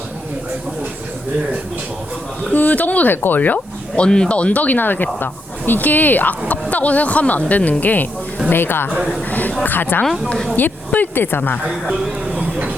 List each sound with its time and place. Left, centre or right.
2.5 s speech: left
3.9 s speech: centre
4.4 s speech: left
8.5 s a woman's voice: left
11.9 s speech: centre
12.4 s a sound: right